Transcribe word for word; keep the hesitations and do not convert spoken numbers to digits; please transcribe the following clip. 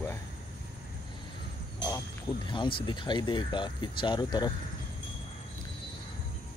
हुआ है। आपको ध्यान से दिखाई देगा कि चारों तरफ।